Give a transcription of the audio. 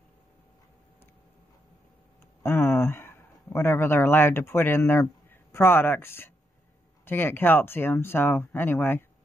Whatever they're allowed to put in their products to get calcium. So anyway.